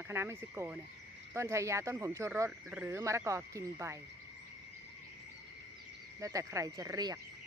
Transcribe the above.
คะน้าเม็กซิโกเนี่ยต้นไชยาต้นผงชูรสหรือมะละกอกินใบ แล้วแต่ใครจะเรียก